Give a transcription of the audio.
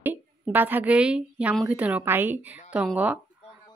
Bathagwi yang mwkhwtwng rok pai tongo.